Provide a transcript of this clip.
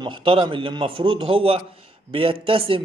المحترم اللي المفروض هو بيتسم.